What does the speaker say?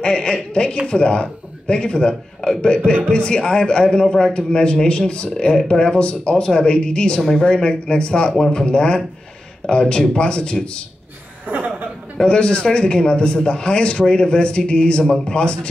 And thank you for that. Thank you for that. But see, I have an overactive imagination, but I also have ADD, so my very next thought went from that to prostitutes. Now, there's a study that came out that said the highest rate of STDs among prostitutes.